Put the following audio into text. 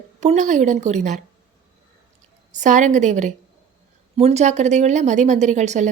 புன்னகையுடன் கூறினார். சாரங்கதேவரே, முன்ஜாக்கிரதையுள்ள மதிமந்திரிகள் சொல்ல